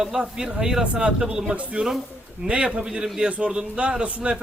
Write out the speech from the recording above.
Bir hayır hasanatta bulunmak istiyorum. Ne yapabilirim diye sorduğunda Resulullah.